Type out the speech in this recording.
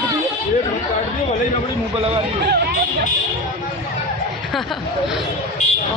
एक मत काट दियो, भले ही रबड़ी मुंह पर लगा दियो।